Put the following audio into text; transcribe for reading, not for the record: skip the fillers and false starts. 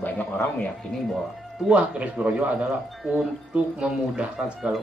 Banyak orang meyakini bahwa tuah keris Brojo adalah untuk memudahkan segala